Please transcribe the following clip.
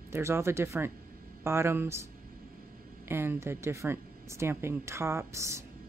There's all the different bottoms and the different stamping tops.